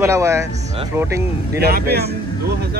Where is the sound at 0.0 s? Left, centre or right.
Centre.